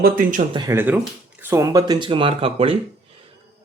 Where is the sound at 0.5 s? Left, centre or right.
Centre.